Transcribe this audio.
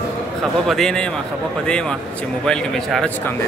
خفه په دې نه یم، خفه په دې یم چې موبایل کې مې چارج کم دی.